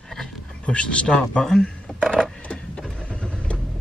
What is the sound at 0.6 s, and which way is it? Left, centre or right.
Speech, left.